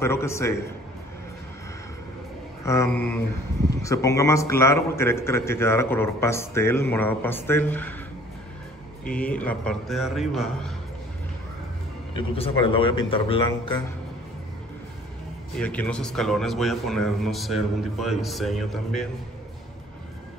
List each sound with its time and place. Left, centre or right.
0.0 s a man's voice: centre
2.6 s a man's voice: centre
9.0 s a man's voice: centre
12.2 s a man's voice: centre
15.6 s a man's voice: centre